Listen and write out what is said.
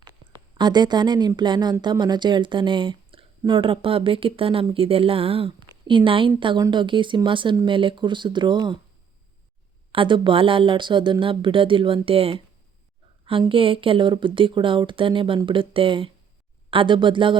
ಅದೇ ತಾನೇ ನಿಮ್ಮ ಪ್ಲ್ಯಾನು ಅಂತ ಮನೋಜ ಹೇಳ್ತಾನೆ. ನೋಡ್ರಪ್ಪ, ಬೇಕಿತ್ತ ನಮಗಿದೆಲ್ಲ? ಈ ನಾಯಿನ ತಗೊಂಡೋಗಿ ಸಿಂಹಾಸನದ ಮೇಲೆ ಕೂರಿಸಿದ್ರು ಅದು ಬಾಲ ಅಲ್ಲಾಡ್ಸೋದನ್ನು ಬಿಡೋದಿಲ್ವಂತೆ. ಹಾಗೆ ಕೆಲವ್ರ ಬುದ್ಧಿ ಕೂಡ ಹುಟ್ತಾನೆ ಬಂದ್ಬಿಡುತ್ತೆ. ಅದು ಬದಲಾಗೋ.